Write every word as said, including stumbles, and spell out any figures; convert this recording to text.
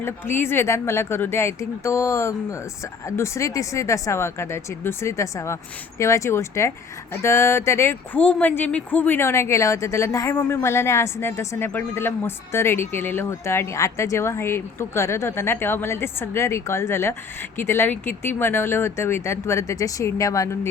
म्हटलं प्लीज वेदांत मला करू दे. I think तो अम, स- दुसरी तिसरीत असावा, कदाचित दुसरीत असावा, तेव्हाची गोष्ट आहे. तर त्याने खूप म्हणजे मी खूप विनवण्या केल्या होत्या त्याला, नाही मम्मी मला नाही, असं नाही तसं नाही, पण मी त्याला मस्त रेडी केलेलं होतं. आणि आता जेव्हा हे तो करत होता ना, तेव्हा मला ते सगळं रिकॉल झालं की त्याला मी किती मनवलं होतं वेदांत, परत त्याच्या शेंड्या बांधून.